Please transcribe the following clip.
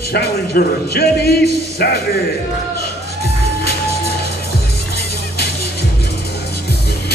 Challenger, Jenny Savage.